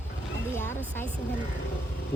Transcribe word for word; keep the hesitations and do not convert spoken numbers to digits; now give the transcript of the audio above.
ಅದು ಯಾರು ಸಾಯಿಸಿದಂತೆ.